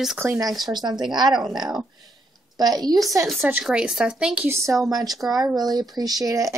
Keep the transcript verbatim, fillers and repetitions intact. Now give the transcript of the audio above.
Use Kleenex or something. I don't know. But you sent such great stuff. Thank you so much, girl. I really appreciate it.